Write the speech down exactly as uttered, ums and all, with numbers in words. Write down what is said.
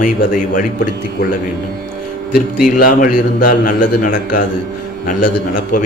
அமைவதை வழிப்படுத்தி கொள்ள வேண்டும். திருப்தி இல்லாமல் இருந்தால் நல்லது நடக்காது. நல்லது நடப்பவை.